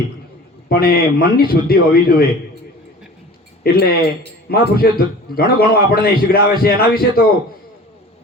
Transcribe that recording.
પણ એ મનની શુદ્ધિ હોવી જોઈએ. એટલે મહાપુરુષો ઘણું ઘણું આપણને શીખડાવે છે. એના વિશે તો.